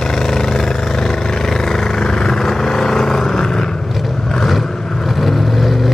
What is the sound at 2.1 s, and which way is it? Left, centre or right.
Vehicle, centre.